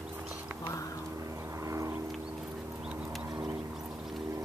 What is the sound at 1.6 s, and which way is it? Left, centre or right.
Vehicle, right.